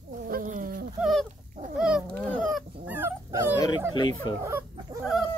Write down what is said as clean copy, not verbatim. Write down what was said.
They're very playful.